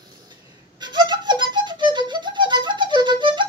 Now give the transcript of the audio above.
(no speech)